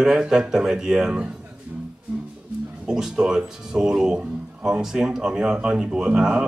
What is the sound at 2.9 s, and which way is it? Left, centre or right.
Speech, centre.